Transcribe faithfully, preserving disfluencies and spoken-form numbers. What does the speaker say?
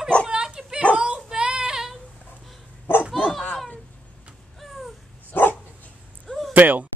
But I can be an old man. What happened? Son of a bitch. Fail.